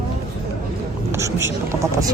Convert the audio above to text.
Też mi się podoba ta.